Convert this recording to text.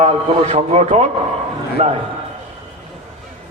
আর কোন সংগঠন নাই।